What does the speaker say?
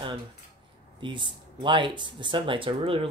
These lights, the sunlights are really, really